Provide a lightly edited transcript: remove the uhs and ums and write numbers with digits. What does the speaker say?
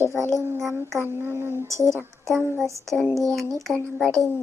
శివలింగం కన్ను నుంచి రక్తం వస్తుంది అని కనబడింది.